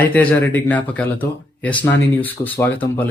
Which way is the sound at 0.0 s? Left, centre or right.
Centre.